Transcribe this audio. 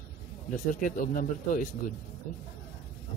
The circuit of number 2 is good. Okay.